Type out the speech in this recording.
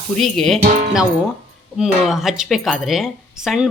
ಪುರಿಗೆ ನಾವು ಹಚ್ಚಬೇಕಾದ್ರೆ ಸಣ್ಣ.